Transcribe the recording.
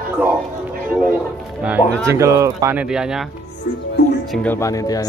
Nah, ini jingle panitianya. Jingle panitianya.